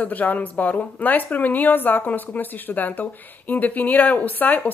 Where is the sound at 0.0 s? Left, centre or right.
Left.